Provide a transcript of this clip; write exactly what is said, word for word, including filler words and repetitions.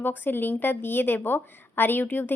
বক্সের লিঙ্কটা দিয়ে দেবো। আর ইউটিউব।